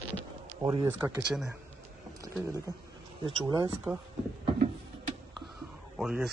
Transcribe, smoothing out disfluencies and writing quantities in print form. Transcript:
और ये इसका किचन है, ठीक है। ये देखें, ये चूल्हा है इसका और ये।